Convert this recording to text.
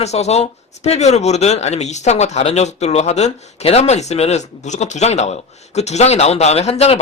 써서 스펠비어를 부르든 아니면 이시탄과 다른 녀석들로 하든 계단만 있으면은 무조건 두 장이 나와요. 그 두 장이 나온 다음에 한 장을.